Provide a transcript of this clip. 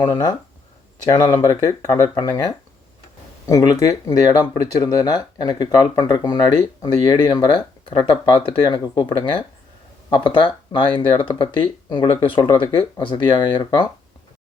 வாங்கணுன்னா channel நம்பருக்கு contact பண்ணுங்கள். உங்களுக்கு இந்த இடம் பிடிச்சிருந்ததுன்னா எனக்கு கால் பண்ணுறதுக்கு முன்னாடி அந்த ஏடி நம்பரை கரெக்டாக பார்த்துட்டு எனக்கு கூப்பிடுங்க. அப்போ தான் நான் இந்த இடத்த பற்றி உங்களுக்கு சொல்கிறதுக்கு வசதியாக இருக்கும்.